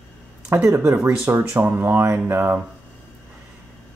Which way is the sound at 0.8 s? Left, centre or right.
Right.